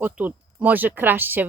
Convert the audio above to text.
Отут, може, краще.